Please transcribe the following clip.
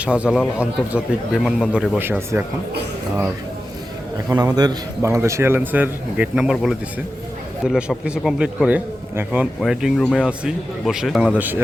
শাহজালাল আন্তর্জাতিক বিমানবন্দরে বসে আছি এখন। আর এখন আমাদের বাংলাদেশ এয়ারলাইন্সের গেট নাম্বার বলে দিছে। সব কিছু কমপ্লিট করে এখন ওয়েটিং রুমে আছি বসে। বাংলাদেশ।